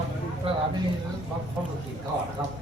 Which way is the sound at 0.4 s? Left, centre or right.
Right.